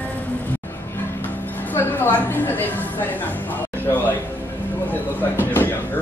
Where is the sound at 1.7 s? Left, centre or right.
Left.